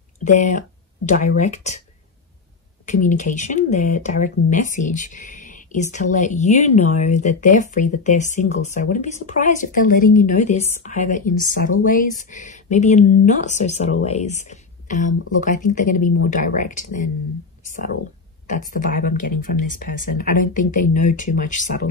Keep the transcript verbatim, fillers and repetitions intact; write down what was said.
Their direct communication, their direct message is to let you know that they're free, that they're single. So I wouldn't be surprised if they're letting you know this either in subtle ways, maybe in not so subtle ways. Um, look, I think they're gonna be more direct than subtle. That's the vibe I'm getting from this person. I don't think they know too much subtle.